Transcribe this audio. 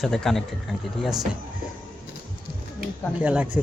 সাথে কানেক্টেড ট্যাঙ্কি, ঠিক আছে। গ্যালাক্সি।